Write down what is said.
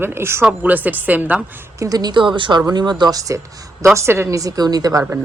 এই সবগুলো set same দাম, কিন্তু নিতে হবে সর্বনিম্ন 10 সেট। 10 সেটের নিচে কেউ নিতে পারবেন না।